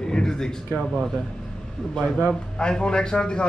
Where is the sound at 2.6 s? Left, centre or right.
Left.